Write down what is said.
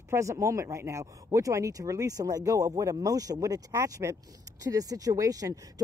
Present moment right now. What do I need to release and let go of? What emotion, what attachment to the situation do